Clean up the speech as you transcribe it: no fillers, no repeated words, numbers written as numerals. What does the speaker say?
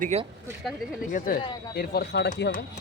দিকে, ঠিক আছে। এরপর খাওয়াটা কি হবে?